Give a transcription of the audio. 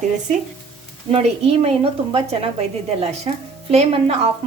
ತಿಳಿಸಿ. ನೋಡಿ, ಈ ಮೀನು ತುಂಬ ಚೆನ್ನಾಗಿ ಬೈದಿದೆ ಲಾಶ. ಫ್ಲೇಮನ್ನು ಆಫ್.